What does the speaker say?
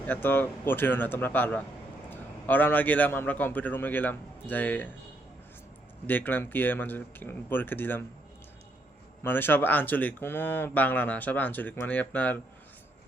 এত কঠিন না, তোমরা পারবা। আর আমরা গেলাম, আমরা কম্পিউটার রুমে গেলাম, যাই দেখলাম কি মানে পরীক্ষা দিলাম। মানে সব আঞ্চলিক, কোনো বাংলা না, সব আঞ্চলিক, মানে আপনার।